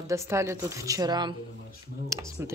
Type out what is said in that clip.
Достали тут вчера, смотрите.